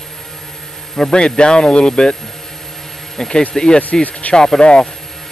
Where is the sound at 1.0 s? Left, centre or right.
Left.